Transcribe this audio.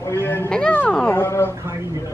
I know.